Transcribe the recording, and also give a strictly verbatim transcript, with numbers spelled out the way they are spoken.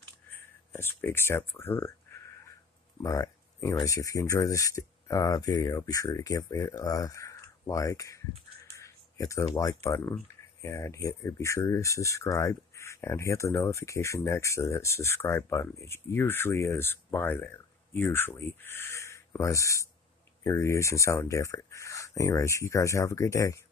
That's a big step for her. But anyways, if you enjoy this uh, video, be sure to give it a like, hit the like button, and hit, be sure to subscribe, and hit the notification next to the subscribe button. It usually is by there, usually, unless you're using something different. Anyways, you guys have a good day.